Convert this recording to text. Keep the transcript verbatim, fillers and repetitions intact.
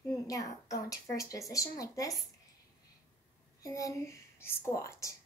Now go into first position like this, and then squat.